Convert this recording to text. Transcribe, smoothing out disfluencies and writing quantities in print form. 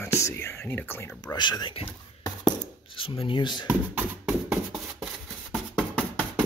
Let's see. I need a cleaner brush, I think. Has this one been used?